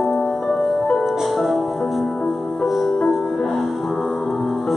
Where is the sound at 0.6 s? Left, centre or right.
Centre.